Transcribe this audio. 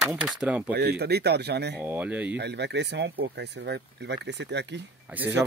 Vamos pros trampos aqui. Aí ele tá deitado já, né? Olha aí. Aí ele vai crescer mais um pouco. Aí ele vai crescer até aqui. Aí você já